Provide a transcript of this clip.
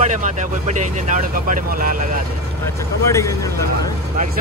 कबाड़े माथे कोई बढ़िया इंजन आवड़े कबाड़े में ला लगा दे। अच्छा, कबाड़ी के इंजन लगा है। बाकी।